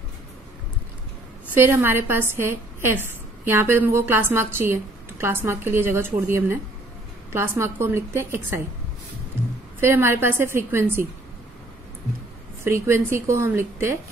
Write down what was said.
फिर हमारे पास है एफ, यहाँ पे हमको क्लास मार्क चाहिए तो क्लास मार्क के लिए जगह छोड़ दी हमने, क्लास मार्क को हम लिखते हैं XI। फिर हमारे पास है फ्रीक्वेंसी, फ्रीक्वेंसी को हम लिखते हैं।